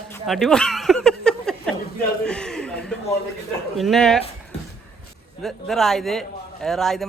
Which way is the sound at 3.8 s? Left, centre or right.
Centre.